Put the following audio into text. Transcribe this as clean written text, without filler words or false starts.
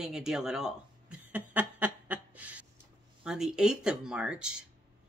A deal at all. On the 8th of March,